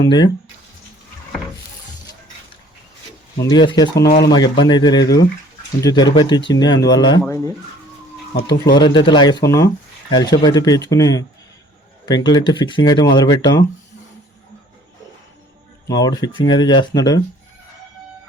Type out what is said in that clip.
ఉంది. ముందుగా వేసుకేసుకున్న వాళ్ళు మాకు ఇబ్బంది అయితే లేదు. కొంచెం తిరుపతి ఇచ్చింది, అందువల్ల మొత్తం ఫ్లోర్ అయితే లాగేసుకున్నాం. ఎల్ షేప్ అయితే పేర్చుకుని పెంకులు అయితే ఫిక్సింగ్ అయితే మొదలుపెట్టాం. మా వాడు ఫిక్సింగ్ అయితే చేస్తున్నాడు.